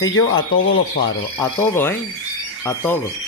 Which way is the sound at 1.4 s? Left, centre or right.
Centre.